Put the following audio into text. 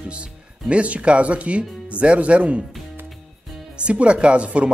Neste caso aqui, 001. Se por acaso for uma